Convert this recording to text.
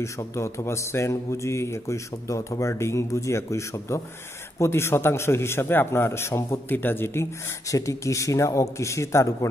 শব্দ, অথবা সেন্ট বুঝি একই শব্দ, অথবা ডিং বুঝি একই শব্দ। প্রতি শতাংশ হিসাবে আপনার সম্পত্তিটা যেটি সেটি কৃষি না অকৃষি তার উপর।